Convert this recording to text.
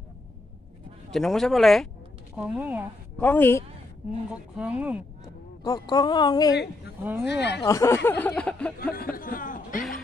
Jenengmu siapa, Le? Kongi ya. Kongi. Kok gonging. Kok konging? Gongi ya.